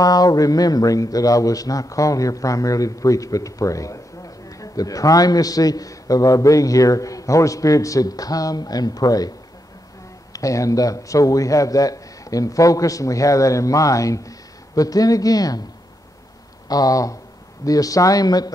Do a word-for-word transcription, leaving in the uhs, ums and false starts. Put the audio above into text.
While remembering that I was not called here primarily to preach, but to pray. The primacy of our being here, the Holy Spirit said, come and pray. And uh, so we have that in focus and we have that in mind. But then again, uh, the assignment